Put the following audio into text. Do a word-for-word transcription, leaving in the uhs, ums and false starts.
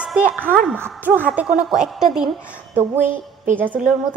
আর মাত্র হাতে কোনো কয়েকটা দিন, তবু এই পেঁজা তুলোর মতো।